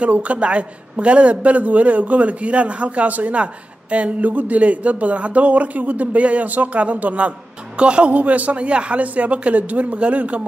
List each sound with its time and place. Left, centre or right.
0.0 s a man's voice: right